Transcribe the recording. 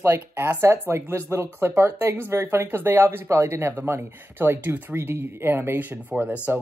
Like assets, like little clip art things. Very funny because they obviously probably didn't have the money to like do 3D animation for this. So